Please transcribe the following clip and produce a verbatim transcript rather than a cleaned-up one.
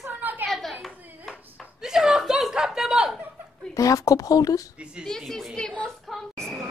Ever. This is not so comfortable. They have cup holders. This This is the way. is the most comfortable.